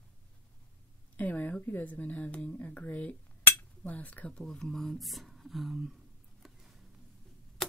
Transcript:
Anyway, I hope you guys have been having a great last couple of months.